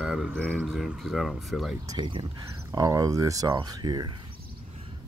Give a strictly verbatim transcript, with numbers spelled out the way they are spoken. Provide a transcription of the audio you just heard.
Out of the engine because I don't feel like taking all of this off here.